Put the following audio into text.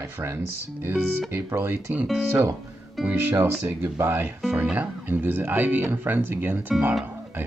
My friends, is April 18th. So we shall say goodbye for now and visit Ivy and friends again tomorrow. I